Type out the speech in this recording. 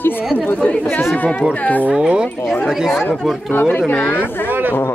Você se comportou, pra quem se comportou também.